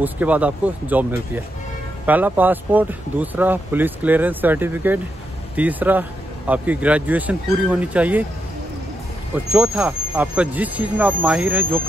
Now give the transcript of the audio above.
उसके बाद आपको जॉब मिलती है। पहला पासपोर्ट, दूसरा police clearance certificate, तीसरा आपकी ग्रेजुएशन पूरी होनी चाहिए, और चौथा आपका जिस चीज़ में आप माहिर है, जो।